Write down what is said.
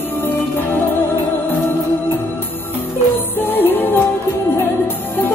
未夠。一些戀愛變恨。